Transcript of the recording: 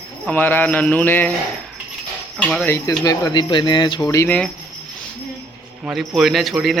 અમારા નન્નુને, અમારા હિતેશભાઈ, પ્રદીપભાઈને છોડીને, અમારી ફોઈને છોડીને.